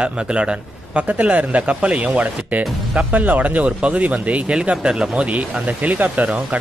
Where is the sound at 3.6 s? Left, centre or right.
Right.